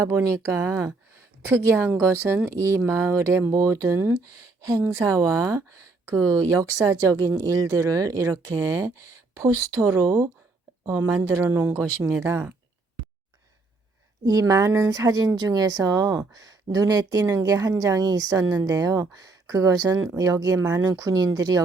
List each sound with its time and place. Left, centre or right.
0.0 s speech: right
1.8 s speech: right
4.8 s speech: right
5.0 s speech: right
11.3 s speech: right
12.2 s speech: right
14.3 s speech: right